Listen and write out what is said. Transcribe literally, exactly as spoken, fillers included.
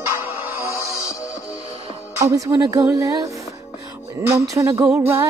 Always wanna go left when I'm tryna go right.